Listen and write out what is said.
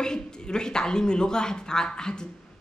روحي اتعلمي لغة.